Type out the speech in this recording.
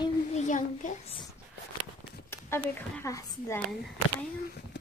I'm the youngest of your class then. I am.